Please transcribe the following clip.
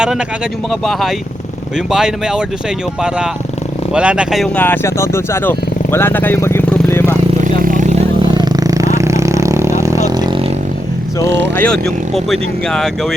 Na kaagad yung mga bahay o yung bahay na may award doon sa inyo para wala na kayong shoutout doon sa ano, wala na kayong maging problema. So shoutout doon sa mga shoutout. So ayun, yung po pwedeng gawin.